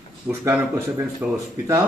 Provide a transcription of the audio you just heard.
Buscant emplaçaments per l'hospital.